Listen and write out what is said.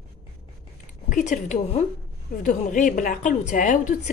وكي ترفدوهم رفدوهم غير بالعقل وتعاودوا.